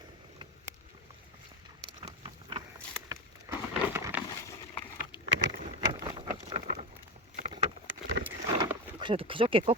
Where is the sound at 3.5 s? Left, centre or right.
Centre.